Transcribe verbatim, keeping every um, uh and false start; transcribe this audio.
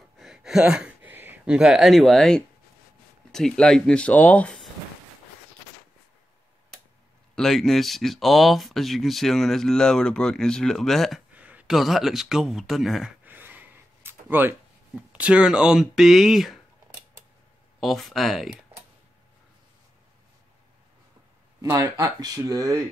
Okay, anyway, take loudness off. Loudness is off. As you can see, I'm gonna lower the brightness a little bit. God, that looks gold, doesn't it? Right, turn on B, off A. Now, actually,